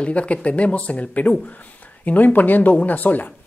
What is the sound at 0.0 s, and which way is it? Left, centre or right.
Speech, left.